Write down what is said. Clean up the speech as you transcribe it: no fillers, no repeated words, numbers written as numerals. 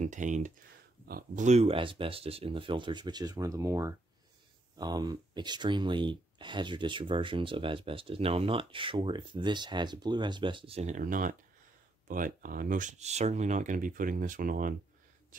Contained blue asbestos in the filters, which is one of the more extremely hazardous versions of asbestos. Now, I'm not sure if this has blue asbestos in it or not, but I'm most certainly not going to be putting this one on.